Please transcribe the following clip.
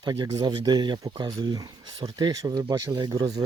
Так як завжди я показую сорти, щоб ви бачили, як розвиваються.